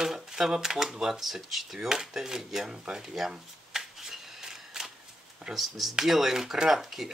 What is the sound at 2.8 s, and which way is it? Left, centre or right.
Shuffling cards, centre.